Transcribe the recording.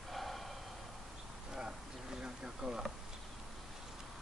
Milingan kiya kawa.